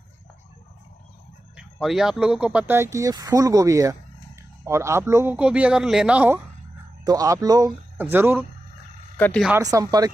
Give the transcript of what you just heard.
और ये आप लोगों को पता है कि ये फूल गोभी है। और आप लोगों को भी अगर लेना हो तो आप लोग ज़रूर कटिहार संपर्क।